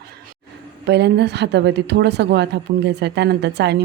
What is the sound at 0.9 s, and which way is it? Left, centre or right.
A woman's voice, right.